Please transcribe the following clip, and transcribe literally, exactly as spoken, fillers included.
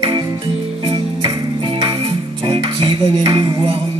Toi qui venais nous voir.